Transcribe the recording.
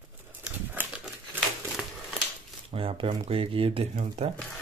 और यहाँ पे हमको एक ये देखने मिलता है।